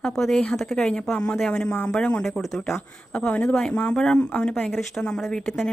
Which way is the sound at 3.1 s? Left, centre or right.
Centre.